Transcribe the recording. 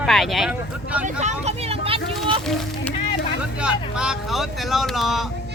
ป่าใหญ่ สุดยอดปลาเขาแต่เราหล่อ